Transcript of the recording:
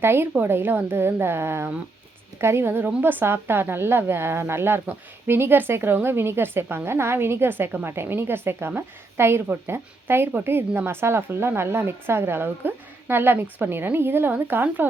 தயிர் போடையில் வந்து இந்த கறி வந்து ரொம்ப சாஃப்டாக நல்லாயிருக்கும். வினிகர் சேர்க்குறவங்க வினிகர் சேர்ப்பாங்க. நான் வினிகர் சேர்க்க மாட்டேன். வினிகர் சேர்க்காம தயிர் போட்டேன். தயிர் போட்டு இந்த மசாலா ஃபுல்லாக நல்லா மிக்ஸ் ஆகிற அளவுக்கு நல்லா மிக்ஸ் பண்ணிடுறேன். இதில் வந்து கார்ன்ஃப்ளவர்.